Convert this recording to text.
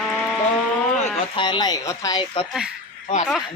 โอ้ย เขาถ่ายไล่ เขาถ่าย เขาทอด